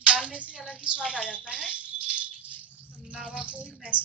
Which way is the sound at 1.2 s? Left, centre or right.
Left.